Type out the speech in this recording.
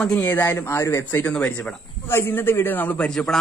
നമുക്കിനി ഏതായാലും ആ ഒരു വെബ്സൈറ്റ് ഒന്ന് പരിചയപ്പെടാം. ഗൈസ്, ഇന്നത്തെ വീഡിയോ നമ്മൾ പരിചയപ്പെടാൻ